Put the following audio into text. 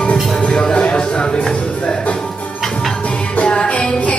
Like we don't have much time to get to the fact. Amanda and